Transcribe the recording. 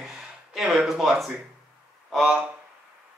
Én vagyok az Marci. A